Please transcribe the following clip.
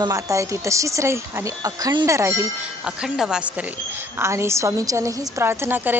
माता आहे ती तशीच राहील आणि अखंड राहील, अखंड वास करेल. आणि स्वामींच्याने हीच प्रार्थना करेल.